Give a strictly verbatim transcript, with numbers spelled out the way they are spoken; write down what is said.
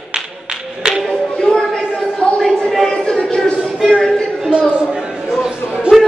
Make us pure, make us holy today so that your spirit can flow. We